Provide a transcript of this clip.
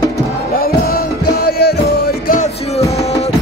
La blanca y heroica ciudad.